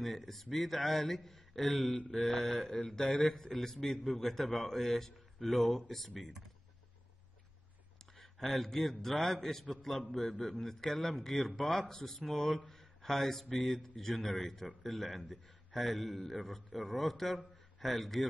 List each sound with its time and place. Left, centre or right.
0.0 s a man's voice: centre
8.0 s a man's voice: centre